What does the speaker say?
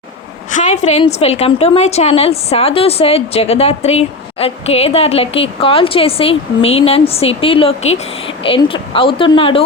Hi friends, welcome to my channel. Sadhu sir Jagadhatri కేదార్లకి call చేసి Menon సిటీలోకి enter అవుతున్నాడు.